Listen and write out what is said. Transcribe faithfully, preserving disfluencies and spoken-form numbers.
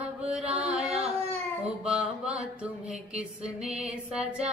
घबराया, ओ बाबा तुम्हें किसने सजा।